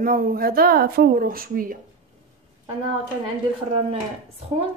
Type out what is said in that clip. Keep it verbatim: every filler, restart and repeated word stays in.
الماء وهذا فوروه شوية. أنا كان عندي الفران سخون.